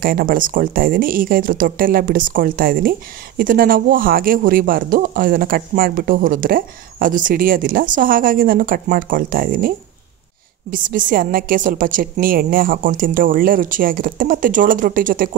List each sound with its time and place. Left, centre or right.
0.0 s speech: right